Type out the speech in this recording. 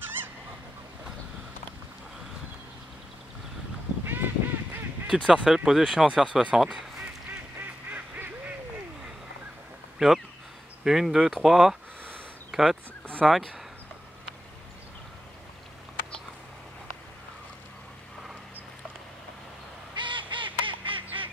Petite sarcelle posée échéance R60. Et hop, 1, 2, 3, 4, 5.